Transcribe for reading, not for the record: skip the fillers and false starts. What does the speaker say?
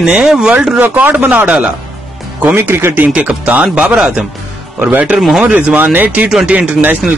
ने world record बना डाला। कौमी क्रिकेट टीम के कप्तान बाबर आजम और बैटर मोहम्मद रिजवान ने T20 international.